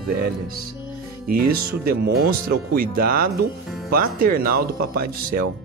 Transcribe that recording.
Ovelhas. E isso demonstra o cuidado paternal do Papai do Céu.